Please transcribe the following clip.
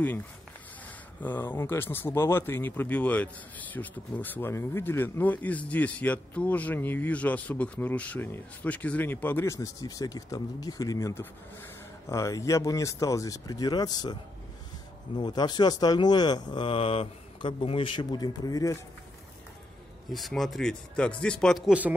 Он, конечно, слабоватый и не пробивает все, что мы с вами увидели, но и здесь я тоже не вижу особых нарушений. С точки зрения погрешности и всяких там других элементов, я бы не стал здесь придираться. Ну вот. А все остальное, как бы мы еще будем проверять и смотреть. Так, здесь по откосам.